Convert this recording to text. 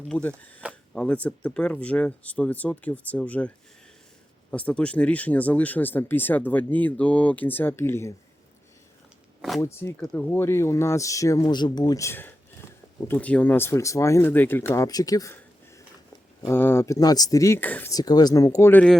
Буде. Але це тепер вже 100%, це вже остаточне рішення. Залишилось там 52 дні до кінця пільги. По цій категорії у нас ще може бути, отут є у нас Volkswagen, декілька апчиків. 15 рік в цікавезному кольорі.